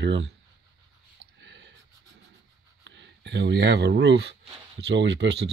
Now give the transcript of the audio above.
Here. And we have a roof. It's always best to